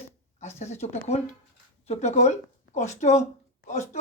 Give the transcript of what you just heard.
আস্তে আস্তে চোখটা খোল, চোখটা খোল। কষ্ট কষ্ট।